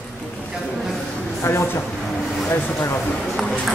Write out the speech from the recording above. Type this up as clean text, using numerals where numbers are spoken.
Allez, on tient. Allez, c'est pas grave.